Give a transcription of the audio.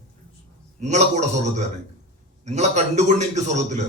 നിങ്ങളെ കൂടെ സ്വർഗത്തിൽ വരണം, എനിക്ക് നിങ്ങളെ കണ്ടുകൊണ്ട് എനിക്ക് സ്വർഗത്തിൽ.